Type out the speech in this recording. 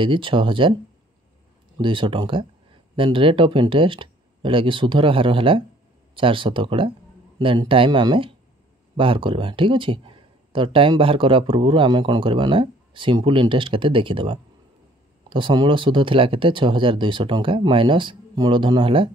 6200 ଟଙ୍କା। ଦେନ୍ rate of interest, ଯେଉଁଟାକି ସୁଧର ହାର ହେଲା 4%। ଦେନ୍ ଟାଇମ୍ ଆମେ ବାହାର କରିବା। ଠିକ୍ ଅଛି। ତ ଟାଇମ୍ ବାହାର କରିବା ପୂର୍ବରୁ ଆମେ କ'ଣ କରିବା ନା ସିମ୍ପଲ୍ ଇଣ୍ଟରେଷ୍ଟ କେତେ ଦେଖିଦେବା। ତ ସମୂଳ ସୁଧ ଥିଲା କେତେ? 6200 ଟଙ୍କା ମାଇନସ୍ ମୂଳଧନ ହେଲା।